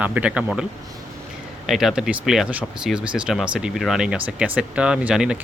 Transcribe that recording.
Update একটা model. এটাতে display আছে, সব কিছু ইউএসবি সিস্টেম আছে, ডিভিডি রানিং আছে। ক্যাসেটটা আমি জানি না।